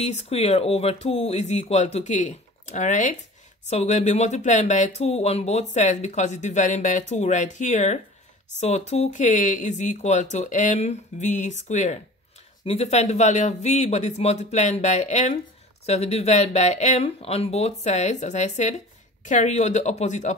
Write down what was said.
Square over 2 is equal to k. All right, so we're going to be multiplying by 2 on both sides because it's dividing by 2 right here. So 2k is equal to mv square. We need to find the value of v, but it's multiplying by m. So I have to divide by m on both sides. As I said, carry out the opposite.